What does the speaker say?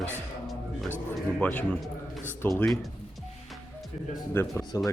Ось ми бачимо столи, де.